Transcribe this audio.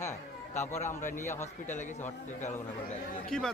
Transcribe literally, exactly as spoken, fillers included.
হ্যাঁ, তারপরে আমরা নিয়ে হসপিটালে গেছি, হসপিটালে আবার ব্যাগ দিয়ে। কি?